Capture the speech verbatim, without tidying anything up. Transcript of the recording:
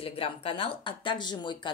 Телеграм-канал, а также мой канал.